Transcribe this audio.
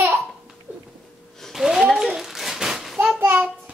And that's it. That's it.